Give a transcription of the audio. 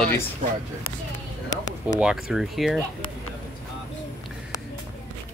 We'll walk through here.